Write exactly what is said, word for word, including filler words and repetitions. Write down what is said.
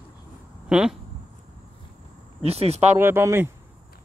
Hmm? You see spider web on me?